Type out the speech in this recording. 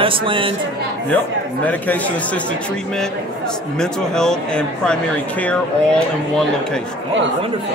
Westland. Yep, medication assisted treatment, mental health, and primary care all in one location. Oh, wonderful.